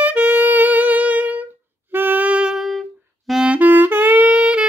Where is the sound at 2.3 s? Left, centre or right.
Right.